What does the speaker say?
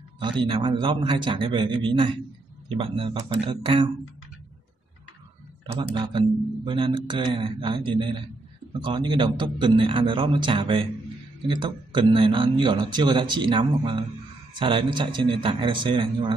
Đó thì làm airdrop nó hay trả cái về cái ví này. Thì bạn vào phần account đó, bạn vào phần Binance này, đấy thì đây này, nó có những cái đồng token này airdrop nó trả về. Những cái token này nó như kiểu nó chưa có giá trị lắm, hoặc là sau đấy nó chạy trên nền tảng ERC này, nhưng mà.